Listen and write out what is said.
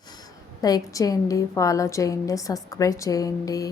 Like చేయండి, follow చేయండి, subscribe చేయండి.